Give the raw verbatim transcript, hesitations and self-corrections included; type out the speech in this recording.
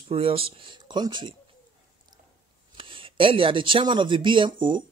Prosperous country. Earlier, the chairman of the B M O,